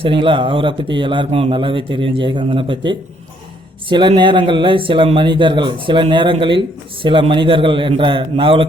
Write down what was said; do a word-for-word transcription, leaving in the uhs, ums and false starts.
சரிங்களா? அவரை பற்றி எல்லாருக்கும் நல்லாவே தெரியும், ஜெயகாந்தனை பற்றி. சில நேரங்களில் சில மனிதர்கள், சில நேரங்களில் சில மனிதர்கள் என்ற நாவலுக்கு.